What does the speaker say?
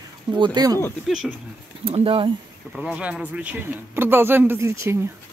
Вот, и... Ты пишешь? Да. Что, продолжаем развлечения? Продолжаем развлечения.